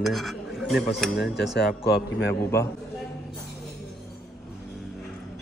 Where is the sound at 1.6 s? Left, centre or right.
Left.